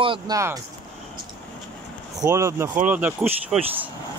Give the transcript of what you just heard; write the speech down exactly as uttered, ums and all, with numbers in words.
Холодно. Холодно, холодно, кушать хочется.